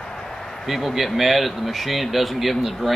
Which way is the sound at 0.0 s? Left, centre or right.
Centre.